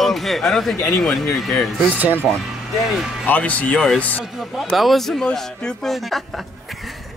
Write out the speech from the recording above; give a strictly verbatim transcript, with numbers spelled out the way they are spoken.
I don't think anyone here cares. Whose tampon? Danny. Obviously yours. That was the most stupid.